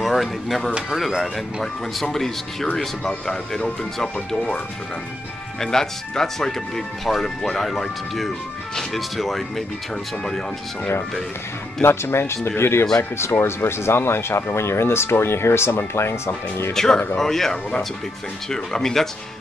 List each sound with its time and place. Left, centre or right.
0.0 s speech: centre
0.7 s speech: centre
0.9 s speech: centre
2.1 s speech: centre
5.6 s speech: centre
11.8 s speech: left
16.7 s speech: centre